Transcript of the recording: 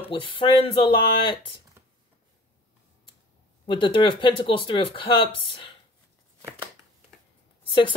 With friends a lot. With the Three of Pentacles, Three of Cups, Six